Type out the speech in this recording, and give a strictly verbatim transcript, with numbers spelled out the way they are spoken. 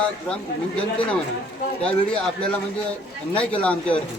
ग्राम म्हणजे जनतेनं म्हणा, त्यावेळी आपल्याला म्हणजे अन्याय केला आमच्यावरती.